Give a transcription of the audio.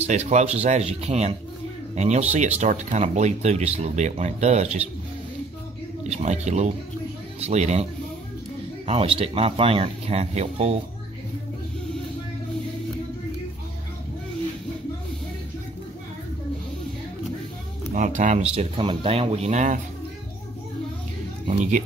As close as that as you can, and you'll see it start to kind of bleed through just a little bit. When it does, just make your little slit in it. I always stick my finger in it to kind of help pull. A lot of times, instead of coming down with your knife, when you get